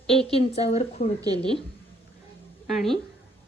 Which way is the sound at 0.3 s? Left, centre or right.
Left.